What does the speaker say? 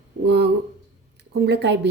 ಕುಂಬಳಕಾಯಿ.